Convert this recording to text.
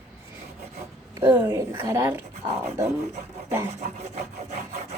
Böyle bir karar aldım ben.